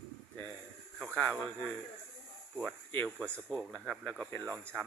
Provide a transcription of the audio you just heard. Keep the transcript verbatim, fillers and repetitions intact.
แต่คร่าวๆก็คือ ปวดเอวปวดสะโพกนะครับ แล้วก็เป็นรองช้ำ